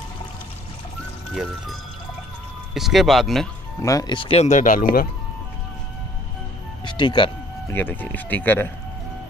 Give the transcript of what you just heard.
ये देखिए, इसके बाद में मैं इसके अंदर डालूंगा स्टिकर। ये देखिए स्टिकर है।